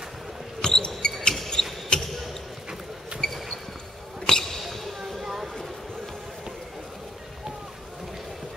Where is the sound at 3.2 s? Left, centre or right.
Left.